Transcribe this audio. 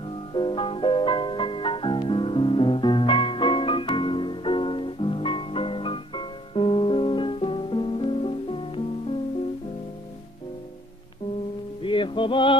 Viejo.